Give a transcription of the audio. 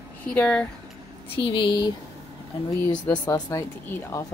Heater, TV, and we used this last night to eat off